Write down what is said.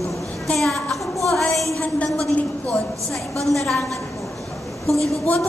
Kaya ako po ay handang maglingkod sa ibang larangan po. Kung iboboto